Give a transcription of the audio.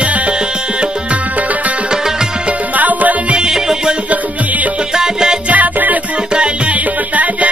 ما ولوي په ګل زخمي، پر تا بیا چا پرې کوکالي، پر تا بیا.